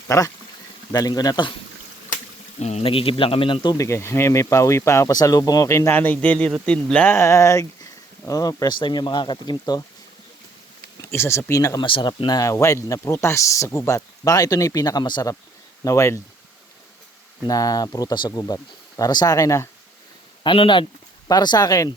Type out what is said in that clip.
Tara, daling ko na to. Nagigib lang kami ng tubig eh. May pauwi pa ako pasalubong ko kay Nanay Daily Routine Vlog. Oh, first time niya makakatikim to. Isa sa pinakamasarap na wild na prutas sa gubat. Baka ito na yung pinakamasarap na wild na prutas sa gubat. Para sa akin ah. Ano na, para sa akin.